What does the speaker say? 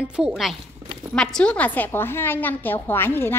Phụ này. Mặt trước là sẽ có hai ngăn kéo khóa như thế này.